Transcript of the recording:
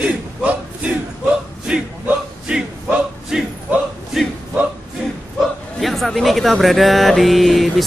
Ya, saat ini kita berada di